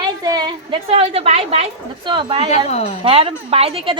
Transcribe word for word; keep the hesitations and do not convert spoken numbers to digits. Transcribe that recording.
এই যে দেখছো, ওই যে বাই বাই দেখছো, বাই হ্যাঁ, বাই দিকে।